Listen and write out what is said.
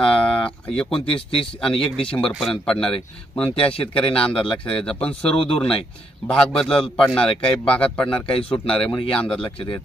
29, 30 आणि 1 डिसेंबरपर्यंत पडणार आहे. म्हणून त्या शेतकऱ्यांना अंदाज लक्षात घ्यायचा. पण सर्वदूर नाही, भाग बदल पडणार आहे, काही भागात पडणार, काही सुटणार आहे, म्हणून ही अंदाज लक्षात घ्यायचा.